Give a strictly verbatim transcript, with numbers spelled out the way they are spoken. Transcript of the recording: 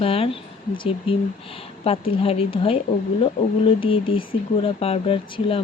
বার যে ভিম পাতিল হাঁড়ি ধয় ওগুলো ওগুলো দিয়ে দিয়েছি। গুঁড়া পাউডার ছিল।